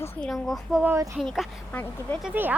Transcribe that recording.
이런 거 뽑아볼 테니까 많이 기대해주세요.